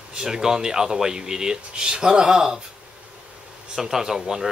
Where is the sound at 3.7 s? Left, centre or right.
Centre.